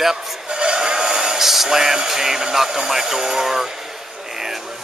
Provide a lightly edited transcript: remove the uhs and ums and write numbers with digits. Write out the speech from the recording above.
Depth. Slam came and knocked on my door, and